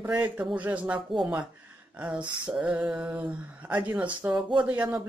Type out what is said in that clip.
Проектом уже знакома с 2011 года. Я наблюдаю.